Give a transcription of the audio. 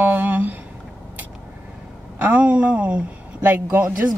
I don't know. Like, just